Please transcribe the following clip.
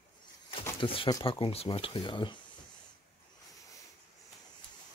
Das Verpackungsmaterial.